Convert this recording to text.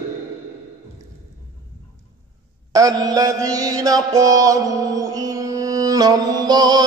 الذين قالوا إن الله.